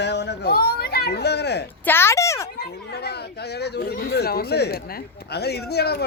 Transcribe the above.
ചാട്. അങ്ങനെ ഇരുന്ന് ചാടാൻ.